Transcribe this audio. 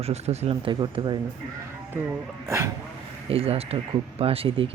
অসুস্থ ছিলাম তাই করতে পারিনি। তো এই জাহাজটার খুব পাশে দিকে।